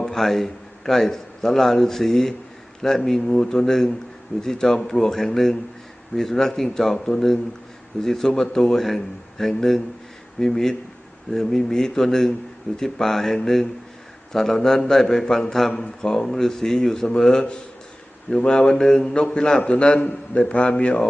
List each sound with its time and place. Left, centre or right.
0.0 s a man's voice: centre